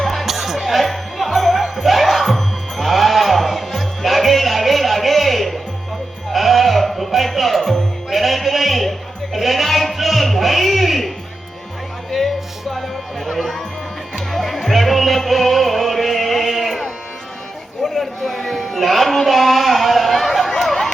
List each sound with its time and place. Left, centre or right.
0.3 s music: centre
8.1 s bleat: centre
9.4 s music: centre
10.0 s a sound: centre
12.1 s music: centre
18.7 s a sound: centre